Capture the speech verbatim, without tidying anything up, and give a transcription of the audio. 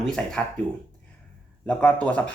วิสัยทัศน์อยู่ แล้วก็ตัวสะ